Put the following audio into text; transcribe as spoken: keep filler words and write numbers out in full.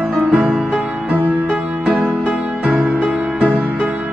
(no speech)